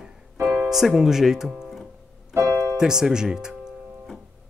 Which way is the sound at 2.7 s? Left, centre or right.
Centre.